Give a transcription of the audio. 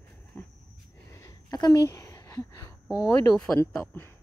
แล้วก็มี โอ้ยดูฝนตก